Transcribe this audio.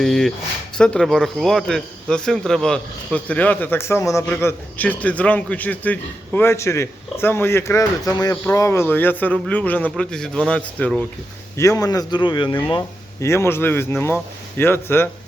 І все треба рахувати, за цим треба спостерігати. Так само, наприклад, чистить зранку, чистить ввечері. Це моє кредо, це моє правило. Я це роблю вже на протязі 12 років. Є в мене здоров'я, нема, є можливість, нема. Я це